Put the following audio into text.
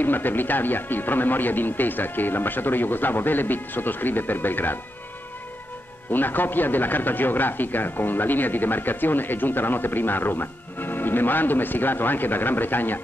Firma per l'Italia il promemoria d'intesa che l'ambasciatore jugoslavo Velebit sottoscrive per Belgrado. Una copia della carta geografica con la linea di demarcazione è giunta la notte prima a Roma. Il memorandum è siglato anche da Gran Bretagna.